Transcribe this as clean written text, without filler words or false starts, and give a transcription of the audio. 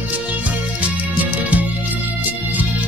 (no speech)